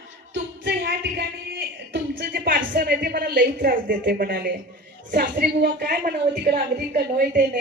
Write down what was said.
तुमचं ह्या ठिकाणी तुमचं जे पार्सल आहे ते मला लई त्रास देते म्हणाले. सासरी बुवा काय म्हणावं, तिकडे अगदी कणवय ते नाही.